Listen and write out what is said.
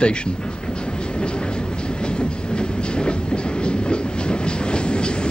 Station.